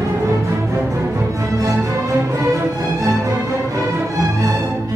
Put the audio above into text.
(no speech)